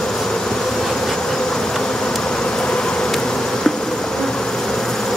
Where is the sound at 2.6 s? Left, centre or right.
Left.